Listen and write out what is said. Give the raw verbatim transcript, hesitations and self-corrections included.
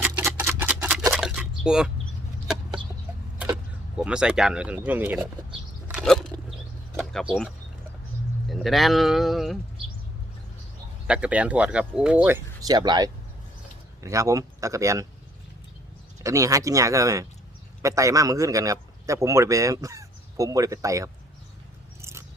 โอ้ ผมมาใส่จานเลยท่านผู้ชมไม่เห็น เอ๊บ ครับผม เห็นแดน ตั๊กแตนทอดครับโอ้ยแซ่บหลาย นะครับผมตั๊กแตน อันนี้หากินยากครับไปไต่มาเมื่อคืนกันครับ แต่ผมบ่ได้ไป ผมบ่ได้ไปไต่ครับ